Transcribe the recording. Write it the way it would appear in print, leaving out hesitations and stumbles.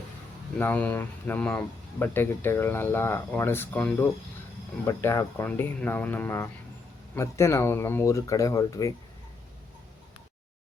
ನಾವು ನಮ್ಮ ಬಟ್ಟೆ ಗಿಟ್ಟೆಗಳನ್ನೆಲ್ಲ ಒಣಗಿಸ್ಕೊಂಡು, ಬಟ್ಟೆ ಹಾಕ್ಕೊಂಡು ನಾವು ಮತ್ತೆ ನಾವು ನಮ್ಮ ಊರ ಕಡೆ ಹೊರಟ್ವಿ.